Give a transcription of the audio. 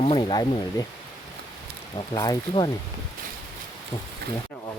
มันนี่หลายมื้อเลยเด้ ออกหลายตัวนี่ โอ้ เนี่ยออก